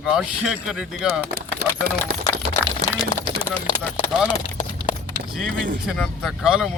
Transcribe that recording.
రాజశేఖర్ రెడ్డిగా అతను జీవించినంత కాలం.